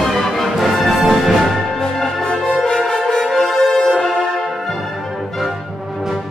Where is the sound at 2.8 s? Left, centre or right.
Centre.